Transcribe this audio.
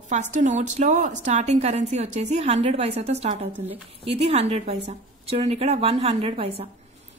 First నోట్స్లో starting currency వచ్చేసి 100 పైసాతో start అవుతుంది. ఇది 100 పైసా. చూడండి ఇక్కడ 100 పైసా.